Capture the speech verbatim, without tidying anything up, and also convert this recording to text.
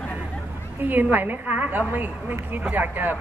พี่ยืนไหวไหมคะ แล้วไม่ไม่คิดอยากจะ